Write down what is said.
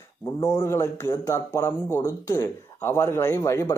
முன்னோர்களுக்கு தர்ப்பணம் கொடுத்து அவர்களை வழிபட.